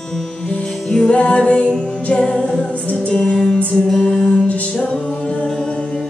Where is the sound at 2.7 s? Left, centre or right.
Left; by 4.3 s centre.